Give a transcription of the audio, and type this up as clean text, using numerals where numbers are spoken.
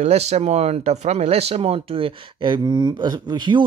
Less amount, from a less amount to a huge.